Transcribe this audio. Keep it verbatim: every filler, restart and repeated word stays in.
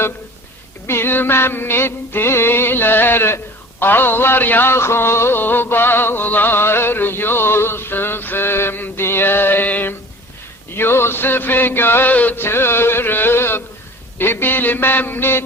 Bilmem nittiler, ağlar Yakup ağlar Yusuf'um diye. Yusuf'u götürüp bilmem ne.